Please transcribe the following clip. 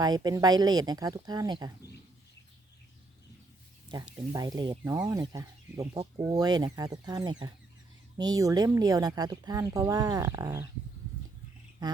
เป็นใบเลดนะคะ ทุกท่านเนี่ยค่ะ จ้ะเป็นใบเลดเนาะนี่ค่ะหลวงพ่อกลวยนะคะ ทุกท่านเนี่ยค่ะ มีอยู่เล่มเดียวนะคะ ทุกท่านเพราะว่า